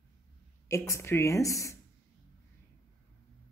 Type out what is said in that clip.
Experience.